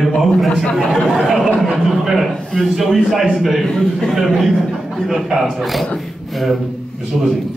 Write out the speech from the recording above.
Helemaal hoofd Tenminste, zoiets zei ze tegen me. Dus ik ben benieuwd hoe dat gaat. Zeg maar. We zullen zien.